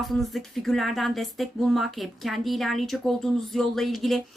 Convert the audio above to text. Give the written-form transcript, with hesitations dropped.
Etrafınızdaki figürlerden destek bulmak, hep kendi ilerleyecek olduğunuz yolla ilgili.